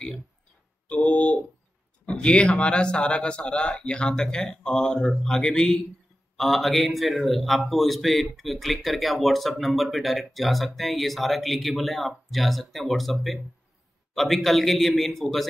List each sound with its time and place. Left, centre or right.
0.8 s a man's voice: left; by 15.4 s centre